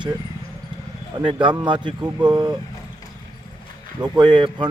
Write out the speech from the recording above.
છે અને ગામમાંથી ખૂબ લોકોએ ફંડ.